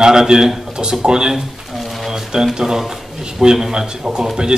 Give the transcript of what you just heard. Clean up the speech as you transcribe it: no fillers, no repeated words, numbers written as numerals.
Na rade, a to sú kone. Tento rok ich budeme mať okolo 50.